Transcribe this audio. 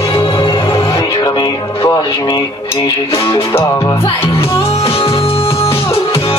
Mente pra mim, foge de mim, finge que cê tava. Vai.